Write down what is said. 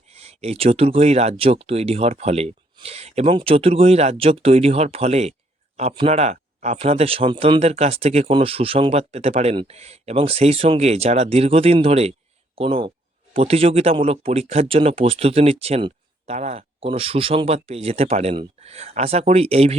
এই চতুর্গ্রহী রাজযোগ তৈরি হওয়ার ফলে। এবং চতুর্গ্রহী রাজযোগ তৈরি হওয়ার ফলে আপনারা আপনাদের সন্তানদের কাছ থেকে কোনো সুসংবাদ পেতে পারেন এবং সেই সঙ্গে যারা দীর্ঘদিন ধরে কোনো প্রতিযোগিতামূলক পরীক্ষার জন্য প্রস্তুতি নিচ্ছেন, তারা কোনো সুসংবাদ পেয়ে যেতে পারেন। আশা করি এই।